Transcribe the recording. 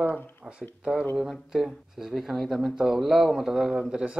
Aceitar, obviamente. Si se fijan ahí también está doblado, vamos a tratar de enderezar.